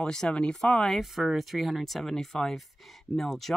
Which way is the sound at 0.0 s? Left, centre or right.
Centre.